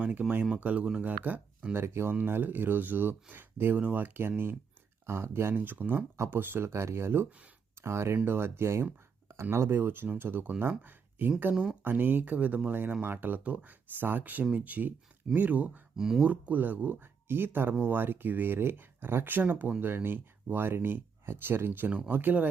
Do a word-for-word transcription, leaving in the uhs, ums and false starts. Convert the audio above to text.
మనకి మహిమ కలుగునుగాక. అందరికీ వందనాలు. ఈరోజు దేవుని వాక్యాన్ని ఆ, ధ్యానించుకుందాం. అపోస్తుల కార్యాలు ఆ, రెండవ అధ్యాయం నలభై వచనం చదువుకుందాం. ఇంకను అనేక విధములైన మాటలతో సాక్ష్యమిచ్చి మీరు మూర్ఖులగు ఈ తరము వారికి వేరే రక్షణ పొందుడని వారిని హెచ్చరించెను. అఖిల.